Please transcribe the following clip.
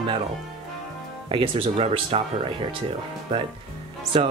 Metal. I guess there's a rubber stopper right here too. But so